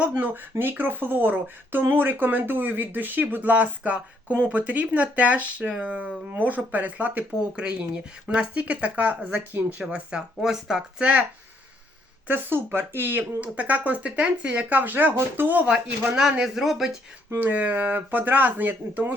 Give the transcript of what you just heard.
Мікрофлору. Тому рекомендую від душі, будь ласка, кому потрібно, теж можу переслати по Україні. У нас тільки така закінчилася. Ось так. Це супер. І така консистенція, яка вже готова, і вона не зробить подразнення, тому